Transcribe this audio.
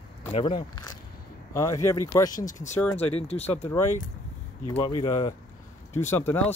You never know. If you have any questions, concerns, I didn't do something right, you want me to do something else,